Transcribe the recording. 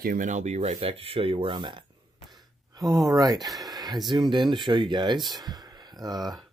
And I'll be right back to show you where I'm at. All right, I zoomed in to show you guys.